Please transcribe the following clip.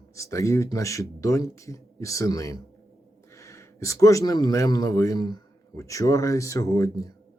Старіють наші доньки і сини. І з кожним днем новим, учора і сьогодні.